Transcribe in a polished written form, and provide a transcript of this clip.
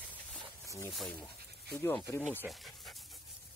Не пойму. Идем, Примуся.